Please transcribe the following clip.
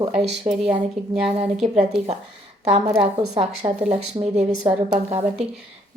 ఐశ్వర్యానికి, జ్ఞానానికి ప్రతీక. తామరాకు సాక్షాత్తు లక్ష్మీదేవి స్వరూపం కాబట్టి.